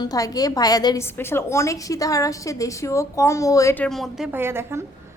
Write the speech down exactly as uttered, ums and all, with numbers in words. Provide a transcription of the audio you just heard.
থাকে। ভাইয়াদের স্পেশাল অনেক সীতাহার আসছে দেশীয় কম ওয়েটের মধ্যে। ভাইয়া দেখান।